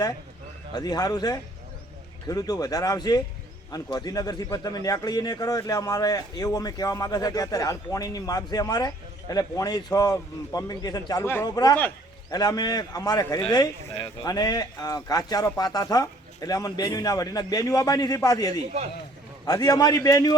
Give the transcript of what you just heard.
હજી સારું છે, ખેડૂતો વધારે આવશે અને ગાંધીનગરથી પછી તમે નીકળીને કરો. એટલે અમારે એવું અમે કહેવા માગે છે કે અત્યારે હાલ પોણીની માગ છે અમારે, એટલે 5.75 પમ્પિંગ સ્ટેશન ચાલુ કરો પરા. એટલે અમે અમારે ઘરે જઈ અને ઘાસચારો પાતા થા, એટલે અમને બેન્યુ ના વઢીના બેન્યુ આવવાની છે પાછી. હજી અમારી બેન્યુ.